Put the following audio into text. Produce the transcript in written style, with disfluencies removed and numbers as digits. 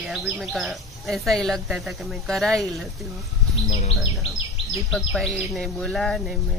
अभी मैं ऐसा ही लगता था कि मैं करा ही लेती हूँ। दीपक भाई ने बोला ने मैं।